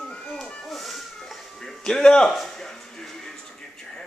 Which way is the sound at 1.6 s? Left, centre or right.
Centre.